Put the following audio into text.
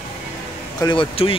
เขาเรียกว่าจุ้ย